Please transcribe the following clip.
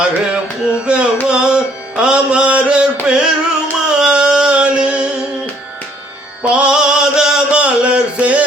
முகவா அமரர் பெருமாளே பாதமலர்.